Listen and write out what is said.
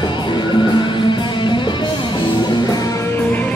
(no speech)